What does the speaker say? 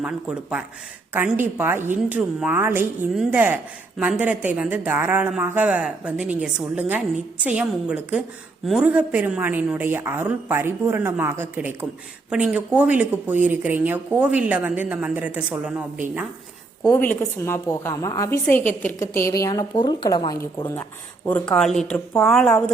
கொடுப்பார். கண்டிப்பாக இன்று மாலை இந்த மந்திரத்தை வந்து தாராளமாக வந்து நீங்கள் சொல்லுங்கள். நிச்சயம் உங்களுக்கு முருகப்பெருமானினுடைய அருள் பரிபூரணமாக கிடைக்கும். இப்போ நீங்கள் கோவிலுக்கு போயிருக்கிறீங்க, கோவிலில் வந்து இந்த மந்திரத்தை சொல்லணும் அப்படின்னா கோவிலுக்கு சும்மா போகாமல் அபிஷேகத்திற்கு தேவையான பொருட்களை வாங்கி கொடுங்க. ஒரு 1/4 லிட்டர் பாலாவது.